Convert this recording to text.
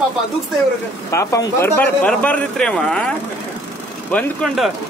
ಪಾಪ ಅವ್ನ್ ಬರ್ಬಾರ್ದಿತ್ರಿ ಅವ ಬಂದ್ಕೊಂಡು.